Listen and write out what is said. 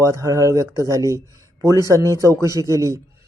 हळहळ व्यक्त झाली. पोलिसांनी चौकशी केली.